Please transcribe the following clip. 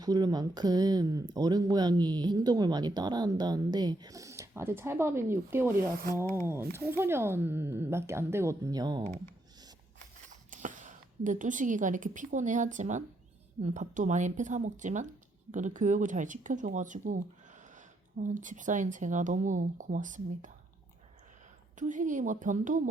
부를 만큼 어른 고양이 행동을 많이 따라한다는데 아직 찰밥이는 6개월이라서 청소년밖에 안 되거든요. 근데 뚜식이가 이렇게 피곤해하지만 밥도 많이 뺏어 먹지만 그래도 교육을 잘 시켜줘가지고 집사인 제가 너무 고맙습니다. 뚜식이 변도.